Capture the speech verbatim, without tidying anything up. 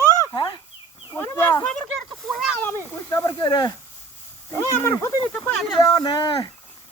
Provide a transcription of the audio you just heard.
হ্যাঁ, আমার খবর কি তো কই আমি? কইতে আবার কে রে? ও আমার হতি নিতে কই। কি রে নে।